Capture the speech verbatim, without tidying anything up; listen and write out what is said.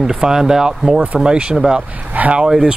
To find out more information about how it is.